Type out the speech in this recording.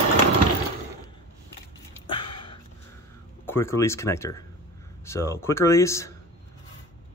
Quick release connector. So quick release.